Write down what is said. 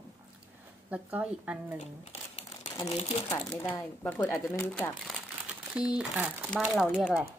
แล้วก็อีกอันหนึ่ง อันนี้ที่ขาดไม่ได้ บางคนอาจจะไม่รู้จัก ที่อ่ะบ้านเราเรียกอะไร